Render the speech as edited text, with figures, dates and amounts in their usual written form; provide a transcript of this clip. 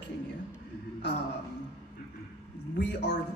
Kenya. We are the